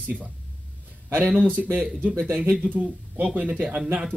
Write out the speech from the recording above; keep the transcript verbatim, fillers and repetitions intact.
Sifa. Hare no musidɓe julɓe tan hejjutu ko ko inete annatu.